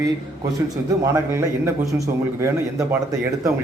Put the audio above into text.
Questions வந்து மாணவர்களில் என்ன கொஸ்டின்ஸ் உங்களுக்கு வேணும், எந்த பாடத்தை எடுத்து உங்களுக்கு.